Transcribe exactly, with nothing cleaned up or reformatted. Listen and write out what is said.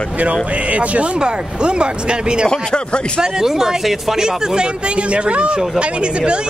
You know, it's Or just Bloomberg. Bloomberg's going to be there. Oh, yeah, right. But it's like, Bloomberg, see, it's funny about Bloomberg. he's the same thing as He never even Trump. I mean, he's a shows up on any other